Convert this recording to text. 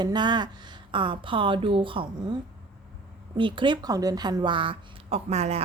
อนหน้า พอดูของ มีคลิปของเดือนธันวาออกมาแล้ว